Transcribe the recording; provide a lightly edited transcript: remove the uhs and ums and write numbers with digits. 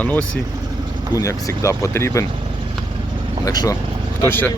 Носі. Кун, як завжди, потрібен. Так що, хто ще.